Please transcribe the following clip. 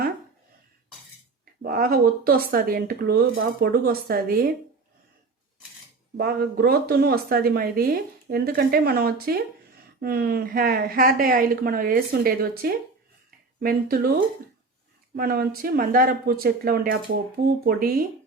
బాగా ఒత్తు వస్తుంది, ఎంటుకలు బాగా పొడుగు వస్తుంది, బాగా గ్రోత్ను వస్తుంది మా ఇది. ఎందుకంటే మనం వచ్చి హెయిర్ డై ఆయిల్కి మనం వేసి ఉండేది వచ్చి మెంతులు, మనం వచ్చి మందార పూ చెట్లో ఉండే ఆ పువ్వు పొడి.